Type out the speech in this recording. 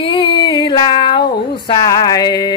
Lao sai.